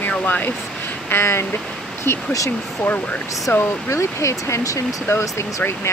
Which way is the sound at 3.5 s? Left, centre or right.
Left.